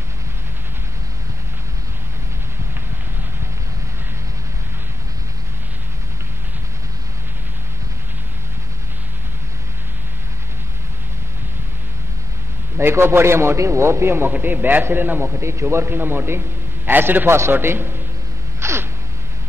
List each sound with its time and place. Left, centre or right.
12.7 s a man's voice: right
18.6 s sneeze: right